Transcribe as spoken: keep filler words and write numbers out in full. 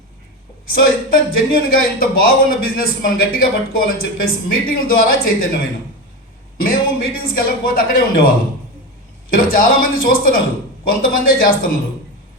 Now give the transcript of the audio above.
So ఇంత జెన్యున్గా ఇంత బాగున్న బిజినెస్ మనం గట్టిగా పట్టుకోవాలని చెప్పేసి మీటింగ్ల ద్వారా చైతన్యమైన. మేము మీటింగ్స్కి వెళ్ళకపోతే అక్కడే ఉండేవాళ్ళం. ఈరోజు చాలామంది చూస్తున్నారు, కొంతమందే చేస్తున్నారు.